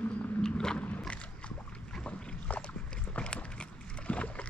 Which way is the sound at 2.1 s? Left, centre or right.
Left.